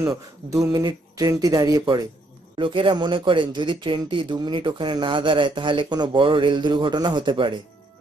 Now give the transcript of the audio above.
2 minute ট্রেনটি দাঁড়িয়ে পড়ে। লোকেরা মনে করেন যদি ট্রেনটি 2 মিনিট ওখানে না দাঁড়ায় তাহলে কোনো বড় রেল দুর্ঘটনা হতে পারে।